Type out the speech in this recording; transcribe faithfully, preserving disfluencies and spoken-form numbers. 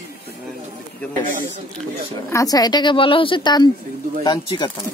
আচ্ছা, এটাকে বলা হচ্ছে তান তাঞ্চি কাতান।